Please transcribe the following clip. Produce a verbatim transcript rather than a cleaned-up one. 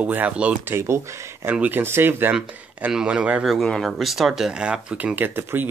We have load table, and we can save them, and whenever we want to restart the app, we can get the previous.